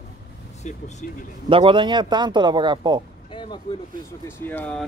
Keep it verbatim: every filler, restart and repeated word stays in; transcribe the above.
Se possibile. Da guadagnare tanto e lavorare poco. Eh, ma quello penso che sia.